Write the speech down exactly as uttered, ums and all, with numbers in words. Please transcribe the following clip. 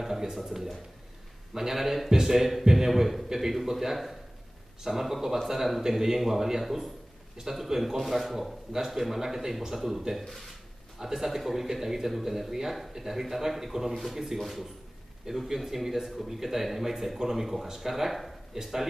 Argi azaltzen dira. Baina hala ere, P S E, P N V, P P hirukoteak San Markoko batzarrean duten gehiengoa baliatuz, estatutuen kontrako gastuen banaketa inposatu dute. Atez ateko bilketa egiten duten herriak eta herritarrak ekonomikoki zigortuz. Edukiontzien bidezko bilketaren emaitza ekonomiko kaskarrak estali.